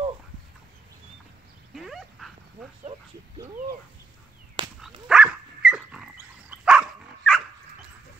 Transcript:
What's up, Chico?